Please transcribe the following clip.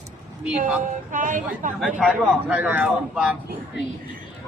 มีครับ ใช่ ได้ใช้เปล่า ใช้แล้วบางปี